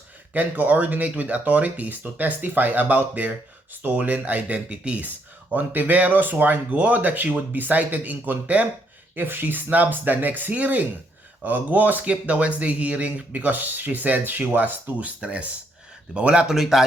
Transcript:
Can coordinate with authorities to testify about their stolen identities. Hontiveros warned Guo that she would be cited in contempt if she snubs the next hearing. Guo skipped the Wednesday hearing because she said she was too stressed. Diba? Wala tuloy tayo.